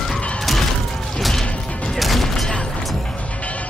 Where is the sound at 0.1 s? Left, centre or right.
Centre.